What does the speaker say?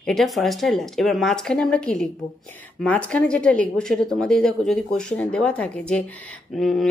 এটা ফার্স্ট আর লাস্ট। এবার মাঝখানে আমরা কি লিখব? মাঝখানে যেটা লিখবো সেটা তোমাদের দেখো, যদি কোশ্চেনে দেওয়া থাকে যে